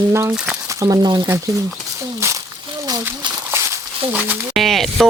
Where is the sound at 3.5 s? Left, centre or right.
Right.